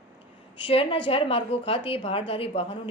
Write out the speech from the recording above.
શહેરના જાહેર માર્ગો ખાતે ભારદારી વાહનોની.